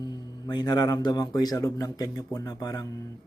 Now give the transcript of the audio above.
May nararamdaman ko sa loob ng tiyan nyo po na parang